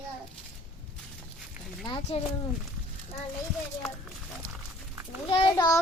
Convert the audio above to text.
എല്ലാ ചെടികളും ഉണ്ട്.